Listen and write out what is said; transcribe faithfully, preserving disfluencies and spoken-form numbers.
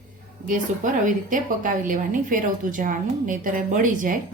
Gas ઉપર આવી રીતે પકાવી લેવાની, ફેરવતું જવાનું, નહીંતર એ બળી જાય.